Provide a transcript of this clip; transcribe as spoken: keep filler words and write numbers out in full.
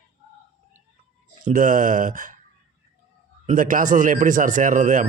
இந்த இந்த கிளாஸஸில் எப்படி சார் சேர்றது?